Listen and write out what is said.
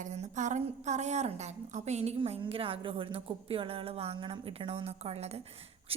പറയാറുണ്ടായിരുന്നു. അപ്പോൾ എനിക്കും ഭയങ്കര ആഗ്രഹമായിരുന്നു കുപ്പിവളകൾ വാങ്ങണം, ഇടണമെന്നൊക്കെ ഉള്ളത്. പക്ഷെ.